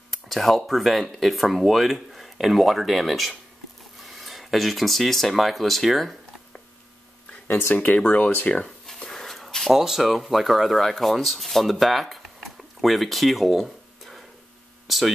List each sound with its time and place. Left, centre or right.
0.1 s speech: centre
7.4 s speech: left
8.6 s a sound: centre
9.7 s speech: centre
14.9 s hum: centre